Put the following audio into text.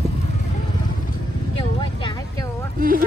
Chùa chả chùa.